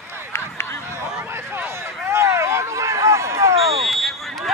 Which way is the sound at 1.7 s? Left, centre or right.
Right.